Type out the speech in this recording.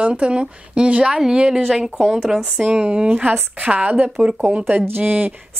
Pântano e já ali eles já encontram assim enrascada por conta de